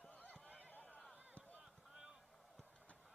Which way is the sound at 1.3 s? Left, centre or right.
Left.